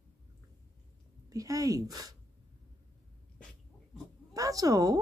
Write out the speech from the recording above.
Behave. Basil.